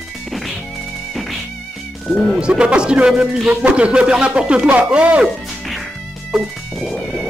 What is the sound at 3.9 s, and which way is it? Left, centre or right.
Speech, centre.